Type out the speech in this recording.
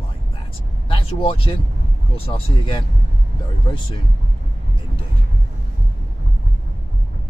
Like that. Thanks for watching. Of course, I'll see you again very, very soon indeed.